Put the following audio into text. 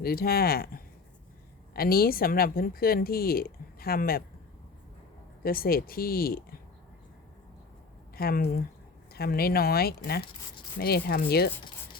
หรือถ้า อันนี้สำหรับเพื่อนๆที่ทำแบบ เกษตรที่ ทำน้อยๆนะ ไม่ได้ทำเยอะ